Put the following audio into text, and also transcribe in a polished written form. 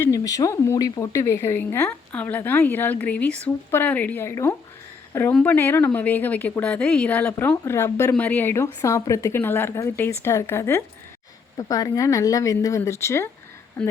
நிமிஷம் மூடி போட்டு வேக வைங்க. அவ்வளோதான், இறால் கிரேவி சூப்பராக ரெடி ஆகிடும். ரொம்ப நேரம் நம்ம வேக வைக்கக்கூடாது. இறால் அப்புறம் ரப்பர் மாதிரி ஆகிடும், சாப்பிட்றதுக்கு நல்லா இருக்காது, டேஸ்ட்டாக இருக்காது. இப்போ பாருங்கள், நல்லா வெந்து வந்துருச்சு. அந்த